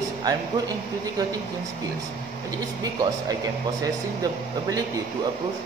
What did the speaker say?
I'm good in critical thinking skills. It is because I can possess the ability to approach